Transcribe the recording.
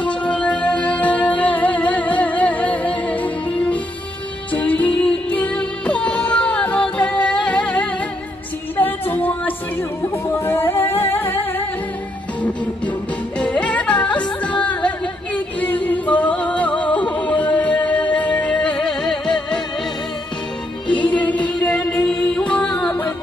水经破落地，是欲怎收回？流着你的目屎已经无悔。既然你我袂。